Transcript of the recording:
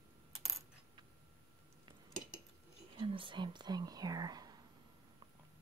And the same thing here.